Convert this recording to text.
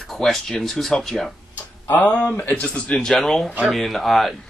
Questions. Who's helped you out? It just in general. Sure. I mean,